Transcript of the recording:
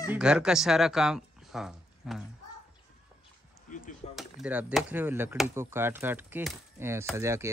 घर का सारा काम। हाँ। हाँ। इधर आप देख रहे हो लकड़ी को काट काट के सजा के।